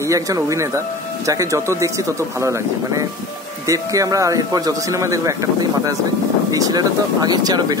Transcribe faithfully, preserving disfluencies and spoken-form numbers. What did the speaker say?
এই একজন অভিনেতা যাকে যত দেখছি তত ভালো লাগছে। মানে দেবকে আমরা এরপর যত সিনেমা দেখবো একটা কথাই মাথায় আসবে, এই ছেলেটা তো আগের চেয়ে আরো বেটার।